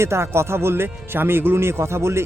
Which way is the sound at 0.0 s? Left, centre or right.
Right.